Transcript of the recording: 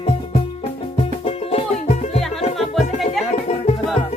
তুই এখনো মাপ বলতে। একবার খেলা।